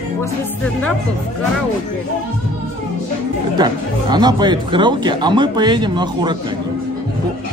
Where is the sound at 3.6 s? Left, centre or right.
Centre.